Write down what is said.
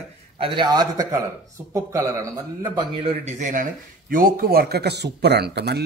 അതിലെ ആദ്യത്തെ colour super കളറാണ്. നല്ല ഭംഗിയുള്ള ഒരു ഡിസൈനാണ്. യോക്ക് വർക്കൊക്കെ സൂപ്പറാണ് കേട്ടോ. നല്ല